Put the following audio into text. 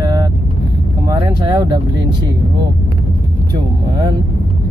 Kemarin saya udah beliin sirup, cuman